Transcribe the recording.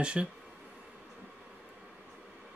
It.